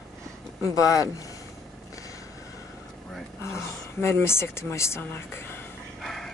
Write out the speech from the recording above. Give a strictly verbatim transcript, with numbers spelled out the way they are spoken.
But Right. Oh, made me sick to my stomach.